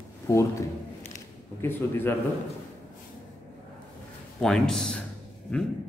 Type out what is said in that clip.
4 3. Okay, so these are the points.